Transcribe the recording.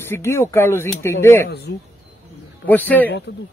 Conseguiu, Carlos, entender? Azul. Você.